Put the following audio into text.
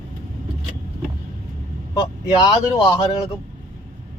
ഇപ്പോൾ യാതൊരു വാഹനങ്ങൾക്കും.